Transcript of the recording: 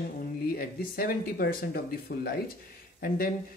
Only at the 70% of the full light, and then